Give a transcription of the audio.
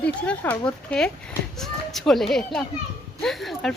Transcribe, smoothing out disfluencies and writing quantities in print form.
দিচ্ছিল, শরবত খেয়ে চলে এলাম। আর।